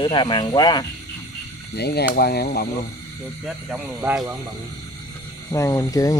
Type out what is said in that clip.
Tha màng quá. Nhảy ra qua ngang bọng luôn. Chưa chết trong luôn. Bay qua bọng. Đang mình kia.